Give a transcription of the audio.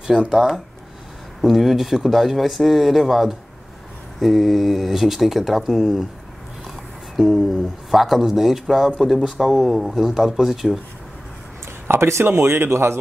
Enfrentar, o nível de dificuldade vai ser elevado. E a gente tem que entrar com faca nos dentes para poder buscar o resultado positivo. A Priscila Moreira, do Razão.